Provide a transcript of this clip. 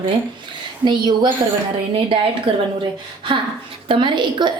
રહે, નહીં યોગા કરવાના રહે, નહીં ડાયટ કરવાનું રહે. હા, તમારે એક.